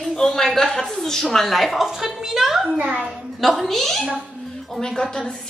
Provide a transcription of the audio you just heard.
Oh mein Gott, hattest du schon mal einen Live-Auftritt, Mina? Nein. Noch nie? Noch nie. Oh mein Gott, dann ist es